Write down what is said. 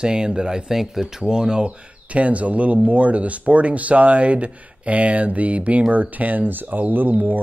Saying that I think the Tuono tends a little more to the sporting side and the Beemer tends a little more